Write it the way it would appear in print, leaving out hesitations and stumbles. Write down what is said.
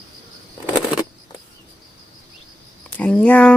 안녕.